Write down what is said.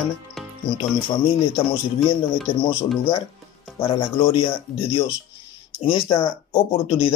Junto a mi familia estamos sirviendo en este hermoso lugar para la gloria de Dios. En esta oportunidad.